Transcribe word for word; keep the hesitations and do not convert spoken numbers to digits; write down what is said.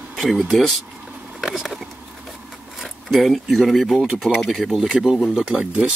Play with this. Then you're gonna be able to pull out the cable. The cable will look like this.